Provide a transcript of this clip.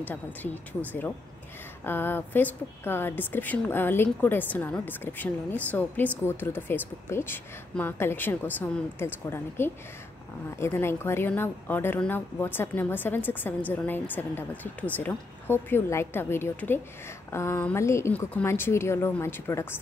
3320. Facebook description link కూడా ఇస్తున్నాను డిస్క్రిప్షన్లోని. So please go through the Facebook page మా collection కోసం తెలుసుకోవడానికి. ఏదైనా ఎంక్వైరీ ఉన్నా, ఆర్డర్ ఉన్నా, WhatsApp number 7670973320. Hope you like the video today. మళ్ళీ ఇంకొక మంచి వీడియోలో మంచి ప్రొడక్ట్స్.